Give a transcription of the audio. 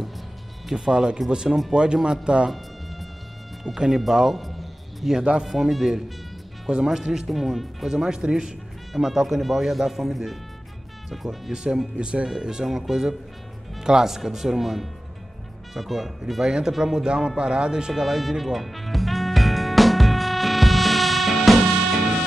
Que fala que você não pode matar o canibal e herdar a fome dele. Coisa mais triste do mundo. Coisa mais triste é matar o canibal e herdar a fome dele. Sacou? Isso é uma coisa clássica do ser humano. Sacou? Ele vai, entra pra mudar uma parada e chega lá e vira igual.